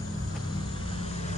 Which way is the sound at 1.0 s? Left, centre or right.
Centre.